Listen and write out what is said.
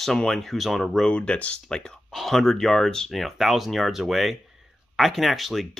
Someone who's on a road that's like 100 yards, 1,000 yards away, I can actually